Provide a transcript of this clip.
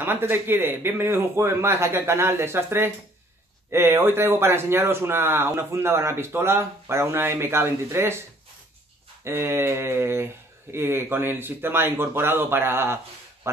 Amantes del Kire, bienvenidos un jueves más aquí al canal del Sastre. Hoy traigo para enseñaros una funda para una pistola, para una MK23, y con el sistema incorporado para